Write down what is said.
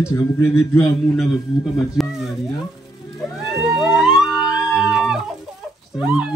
Nga mukulembeddwamu n'abavubuka Matiwangalira. Kitalo.